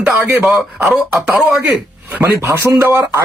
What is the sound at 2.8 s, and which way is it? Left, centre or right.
Speech, right.